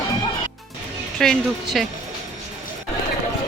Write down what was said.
Train ঢুকছে।